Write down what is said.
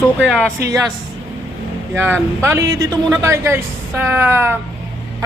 Suzuki Ciaz. Yan. Bali, dito muna tayo guys sa